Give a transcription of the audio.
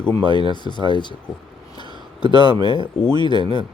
마이너스 4의 제곱. 그 다음에 5일에는